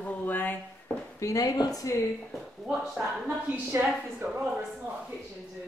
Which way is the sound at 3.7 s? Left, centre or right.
Right.